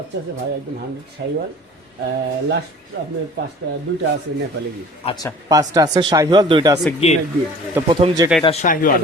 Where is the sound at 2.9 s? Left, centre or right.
Right.